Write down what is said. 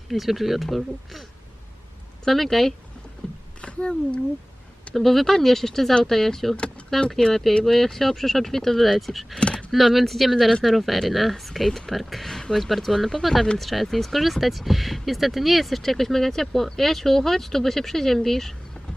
Jasiu drzwi otworzył. Zamykaj. Czemu? No bo wypadniesz jeszcze z auta, Jasiu. Zamknij lepiej, bo jak się oprzesz o drzwi, to wylecisz. No więc idziemy zaraz na rowery, na skatepark, bo jest bardzo ładna pogoda, więc trzeba z niej skorzystać. Niestety nie jest jeszcze jakoś mega ciepło. Jasiu, chodź tu, bo się przeziębisz.